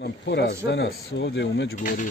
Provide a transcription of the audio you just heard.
Poraz danas ovdje u Međugorju.